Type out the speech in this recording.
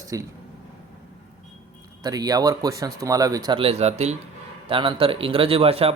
असतील तर यावर क्वेश्चन्स तुम्हाला विचारले जातील. त्यानंतर इंग्रजी भाषा.